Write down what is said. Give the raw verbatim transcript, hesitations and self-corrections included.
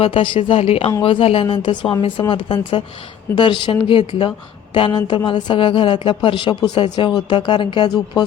अशी झाली. आंघोळ झाल्यानंतर स्वामी समर्थांचं दर्शन घेतलं. त्यानंतर मला सगळ्या घरातल्या फरशा पुसायच्या होत्या, कारण की आज उपवास.